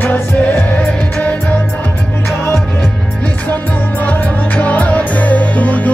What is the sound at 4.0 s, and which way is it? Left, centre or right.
Music, left.